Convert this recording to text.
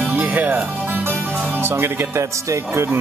Yeah. So I'm going to get that steak good and